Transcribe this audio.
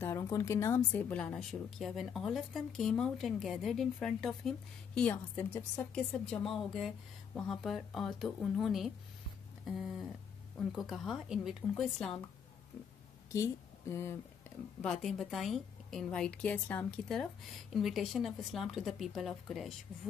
को उनके नाम से बुलाना शुरू किया। When all of them came out and gathered in front of him, he asked them, जब सब के सब जमा हो गए वहाँ पर तो उन्होंने उनको कहा, उनको इस्लाम की बातें बताई, इनवाइट किया इस्लाम की तरफ। Invitation of Islam to the people of Quraish.